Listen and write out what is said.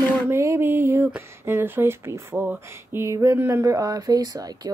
Maybe you in this place before. You remember our face like your.